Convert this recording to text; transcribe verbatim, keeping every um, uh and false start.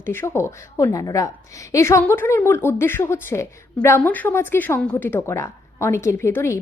সহ অন্যান্যরা। এই সংগঠনের মূল উদ্দেশ্য হচ্ছে ব্রাহ্মণ সমাজকে সংগঠিত করা। অনেকের ভেতরেই।